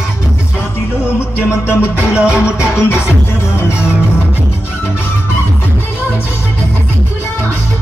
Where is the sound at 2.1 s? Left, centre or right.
Centre.